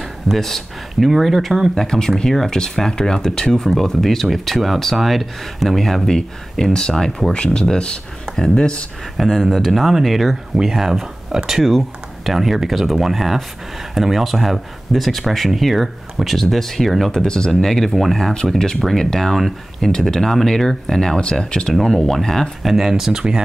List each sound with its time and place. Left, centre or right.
0.3 s speech: centre
1.8 s speech: centre
9.1 s speech: centre
22.7 s speech: centre